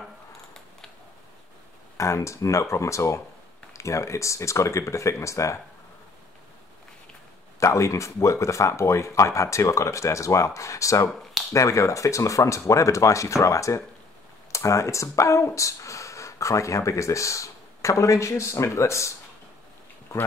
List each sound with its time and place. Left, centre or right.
2.0 s speech: left
7.6 s speech: left